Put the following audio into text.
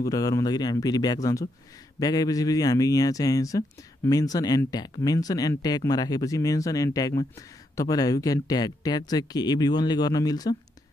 कुरा गरौँ भन्दाखेरि हामी फेरि ब्याक जान्छौँ। ब्याक आएपछि फेरि हामी यहाँ चाहिँ आइन्छ mention and tag. Mention and ट्यागमा राखेपछि mention end ट्यागमा तपाईँलाई you can tag, tag चाहिँ के एभ्री वानले गर्न मिल्छ।